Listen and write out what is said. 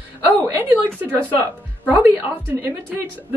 Oh, and he likes to dress up. Robbie often imitates the